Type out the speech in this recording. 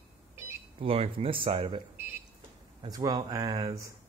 blowing from this side of it, as well as